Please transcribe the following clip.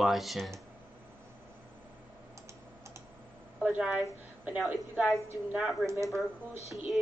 Watching. Apologize, but now if you guys do not remember who she